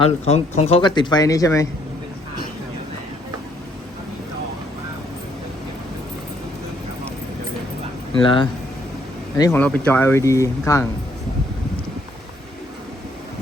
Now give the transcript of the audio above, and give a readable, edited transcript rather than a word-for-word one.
ของเขาก็ติดไฟนี้ใช่ไหม เหรอ อันนี้ของเราเป็นจอ LED ข้าง